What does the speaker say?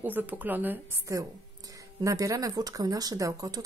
Uwypuklony z tyłu. Nabieramy włóczkę na szydełko.